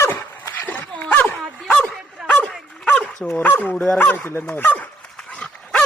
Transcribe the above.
ചോറ് കൂടുകാരൻ കഴിച്ചില്ലെന്ന് തോന്നുന്നു.